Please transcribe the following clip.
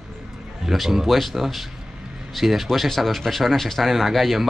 Los impuestos. Si después estas dos personas están en la calle en